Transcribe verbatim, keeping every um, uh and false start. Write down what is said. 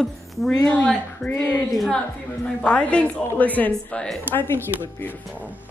Really Not pretty. Happy with my body. I think, always, listen, but I think you look beautiful.